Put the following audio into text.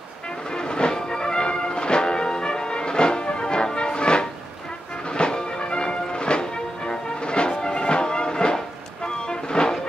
(no speech)